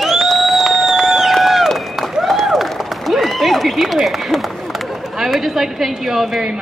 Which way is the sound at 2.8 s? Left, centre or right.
Centre.